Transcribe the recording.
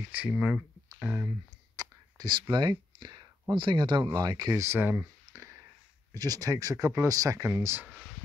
Etymote display. One thing I don't like is it just takes a couple of seconds.